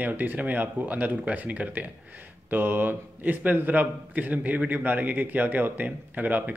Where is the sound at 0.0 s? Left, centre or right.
Right.